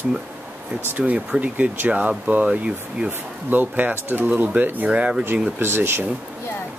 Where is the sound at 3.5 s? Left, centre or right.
Right.